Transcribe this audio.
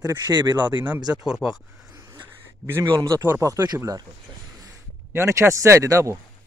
Gətirib şeybel adı ilə bizə torpaq, bizim yolumuza torpaq töküblər. Yəni kəssəydi də bu.